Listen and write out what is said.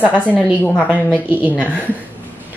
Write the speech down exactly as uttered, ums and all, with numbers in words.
Kasi naligo nga kami mag-iina.